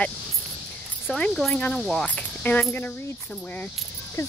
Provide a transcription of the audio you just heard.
So I'm going on a walk and I'm going to read somewhere because